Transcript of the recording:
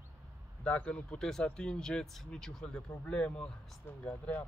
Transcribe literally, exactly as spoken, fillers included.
Dacă nu puteți să atingeți, niciun fel de problemă, stânga, dreapta.